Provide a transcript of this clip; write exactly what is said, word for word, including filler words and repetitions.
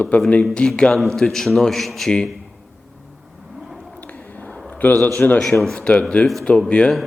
Do pewnej gigantyczności, która zaczyna się wtedy w tobie.